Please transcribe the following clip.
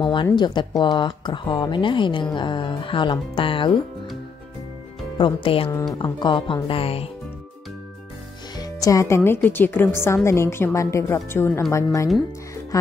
មាន់យកតែពណ៌ក្រហមឯណាហើយនឹងហៅឡំតាវព្រមទាំងអង្ករផងដែរ។ ចាទាំងនេះគឺជាគ្រឿងផ្សំដែលនាងខ្ញុំបានរៀបរាប់ជូនអំបញ្ញមិញ។